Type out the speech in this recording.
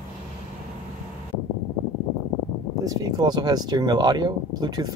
This vehicle also has steering wheel audio, Bluetooth.